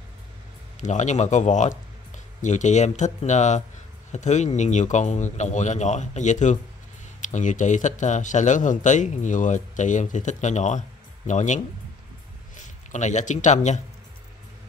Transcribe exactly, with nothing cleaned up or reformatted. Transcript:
Nhỏ nhưng mà có vỏ. Nhiều chị em thích uh, thứ nhưng nhiều con đồng hồ nhỏ nhỏ nó dễ thương. Còn nhiều chị thích uh, size lớn hơn tí, nhiều chị em thì thích nhỏ nhỏ, nhỏ nhắn. Con này giá chín trăm nha.